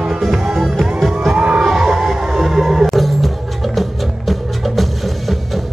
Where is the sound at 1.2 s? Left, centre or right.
Right.